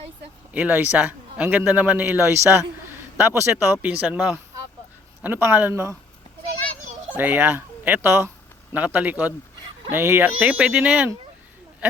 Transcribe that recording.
Eloisa. Ang ganda naman ni Eloisa. Tapos ito, pinsan mo. Apo. Ano pangalan mo? Rhea. Ito, nakatalikod. Nahihiya. Te, pwede na yan.